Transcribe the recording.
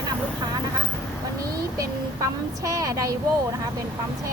นำลูกค้านะคะ วันนี้เป็นปั๊มแช่ไดโวนะคะ เป็นปั๊มแช่